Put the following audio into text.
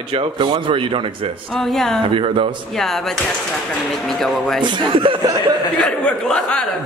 Joke? The ones where you don't exist. Oh, yeah. Have you heard those? Yeah, but that's not going to make me go away. You got to work a lot harder.